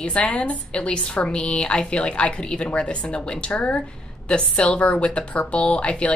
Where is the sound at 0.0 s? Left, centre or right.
Left.